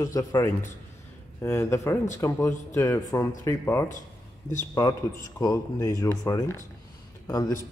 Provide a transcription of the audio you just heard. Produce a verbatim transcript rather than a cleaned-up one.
The pharynx. Uh, the pharynx composed uh, from three parts. This part, which is called nasopharynx, and this.